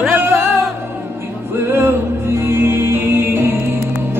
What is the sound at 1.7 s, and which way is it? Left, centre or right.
Music, right.